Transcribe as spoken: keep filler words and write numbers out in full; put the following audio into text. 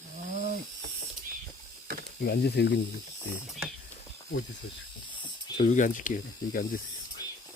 여기 앉으세요, 여기. 네. 어디서? 저 여기 앉을게요. 여기 앉으세요.